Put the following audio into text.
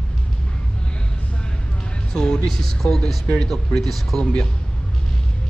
So this is called the Spirit of British Columbia.